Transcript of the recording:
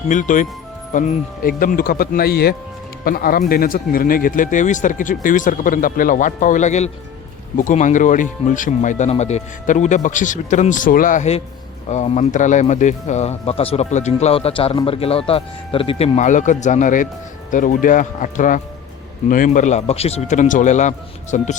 मिळतोय, पण एकदम दुखापत नाही आहे, पण आराम देण्याचाच निर्णय घेतले. 23 तारखेपर्यंत आपल्याला वाट पाहावी लागेल बुकू मांगरेवाडी मुळशी मैदानामध्ये. तर उद्या बक्षीस वितरण सोहळा आहे मंत्रालयामध्ये. बकासूर आपला जिंकला होता, 4 नंबर केला होता, तर तिथे मालकच जाणार आहेत. तर उद्या 18 नोव्हेंबरला बक्षीस वितरण सोहळ्याला संतोष.